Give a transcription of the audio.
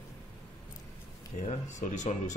Yeah, so this one loosen.